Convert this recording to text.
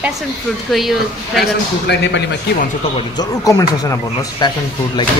प्यासन फ्रुटको यो प्यासन फ्रुटलाई नेपालीमा के भन्छ तपाईँहरूले जरुर कमेन्ट सेक्सनमा भन्नुहोस्। प्यासन फ्रुटलाई के।